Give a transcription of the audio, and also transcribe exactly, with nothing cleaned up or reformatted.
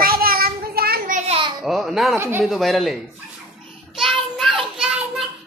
ও না না, তুমি তো ভাইরালে।